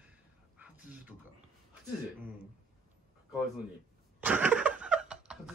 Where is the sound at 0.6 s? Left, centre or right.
Centre.